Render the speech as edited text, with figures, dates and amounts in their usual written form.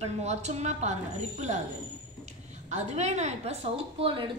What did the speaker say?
இப்போ நம்ம வச்சோம்னா பாருங்கள், ரிப்பிள் ஆகுது. அதுவே நான் இப்போ சவுத் போல் எடுத்து.